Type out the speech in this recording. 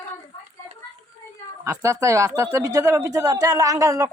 আস্তে আস্তে আস্তে আস্তে, বিজে যাবে, বিজে যাবে, আঙ্গার।